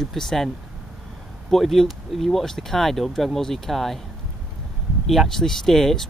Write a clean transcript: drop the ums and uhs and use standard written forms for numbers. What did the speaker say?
100%. But if you watch the Kai dub, Dragon Ball Z Kai, he actually states